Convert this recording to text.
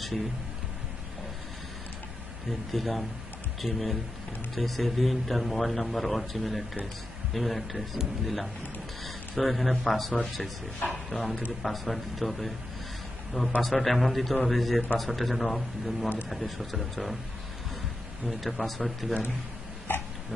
দিলাম জিমেল। চাইছে re-enter mobile number or Gmail address, email address দিলাম। তো এখানে পাসওয়ার্ড চাইছে, তো আমাদেরকে পাসওয়ার্ড দিতে হবে। তো পাসওয়ার্ড এমন দিতে হবে যে পাসওয়ার্ডটা যেন মনে থাকে সচরাচর। এটা পাসওয়ার্ড দিবেন।